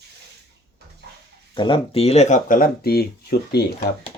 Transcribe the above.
การันตีเลยครับ การันตีชุดนี้ครับ